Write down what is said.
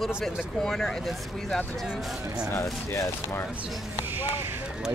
Little bit in the corner and then squeeze out the juice. Yeah, that's smart.